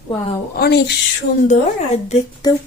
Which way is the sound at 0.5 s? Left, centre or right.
Left.